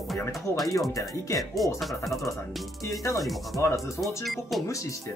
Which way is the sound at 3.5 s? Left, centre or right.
Left.